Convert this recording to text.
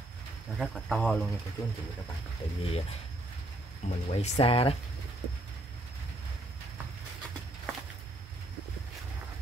Nó rất là to luôn nha cô chú anh chị và các bạn. Tại vì mình quay xa đó.